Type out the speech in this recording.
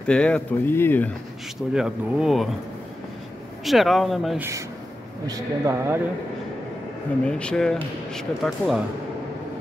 Arquiteto aí, historiador, geral, né? Mas acho que é da área, realmente é espetacular.